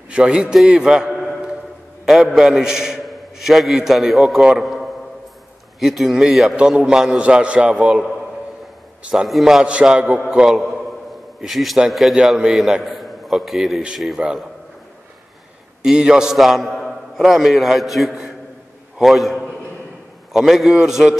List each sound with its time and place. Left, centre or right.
0.1 s a man's voice: centre
9.1 s a man's voice: centre
15.8 s a man's voice: centre